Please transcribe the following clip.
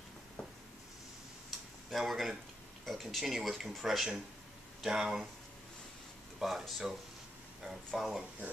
Now we're going to continue with compression down the body. So follow here.